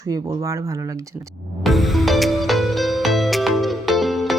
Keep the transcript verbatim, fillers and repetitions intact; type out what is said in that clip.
শুয়ে পড়বো, আর ভালো লাগছে না।